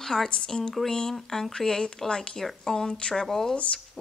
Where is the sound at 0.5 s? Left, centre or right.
Left.